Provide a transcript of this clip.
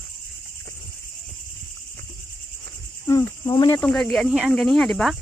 Mao man itong gagianhian ganiha, di ba?